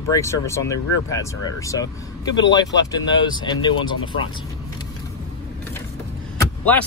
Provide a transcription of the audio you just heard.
Brake service on the rear pads and rotors. So good bit of life left in those and new ones on the front. Last